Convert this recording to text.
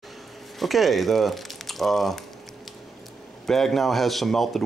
Okay, the bag now has some melted